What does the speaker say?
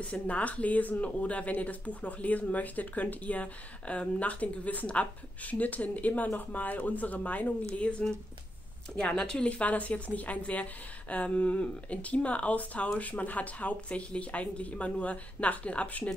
Bisschen nachlesen oder wenn ihr das Buch noch lesen möchtet, könnt ihr nach den gewissen Abschnitten immer noch mal unsere Meinung lesen. Ja, natürlich war das jetzt nicht ein sehr intimer Austausch. Man hat hauptsächlich eigentlich immer nur nach den Abschnitten